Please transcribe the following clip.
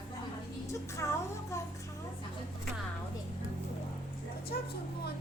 ชุดขาวแล้วกันขาว ชุดขาวเด็ก5 ขวบ เขาชอบสวดมนต์.